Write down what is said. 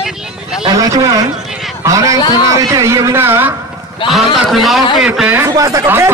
Lachuan, hanen kona re cha iye mena, hanta khulao kete.